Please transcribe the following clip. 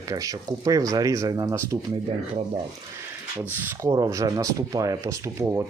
Що купив, зарізав, на наступний день продав. От скоро вже наступає поступово.